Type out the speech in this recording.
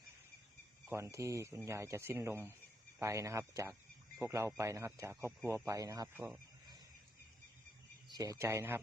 ก่อนที่คุณยายจะสิ้นลมไปนะครับ จากพวกเราไปนะครับ จากครอบครัวไปนะครับ ก็ เสียใจนะครับ